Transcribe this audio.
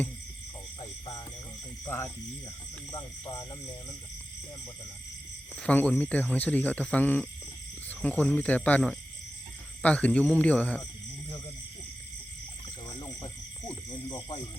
เขาไต่ปลาแล้ว ไต่ปลาดีอ่ะ มันบังปลาน้ำแน่มันก็แนมบ่ถนัด ฟังอ่อนมีแต่หอยสลีครับแต่ฟังสองคนมีแต่ป้าหน่อยป้าขึ้นอยู่มุมเดียวอะครับ มุมเดียวกัน แต่ว่าลงไปพูดเห็นบ่ไฟ